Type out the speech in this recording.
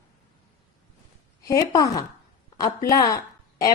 हे पहा, आपला.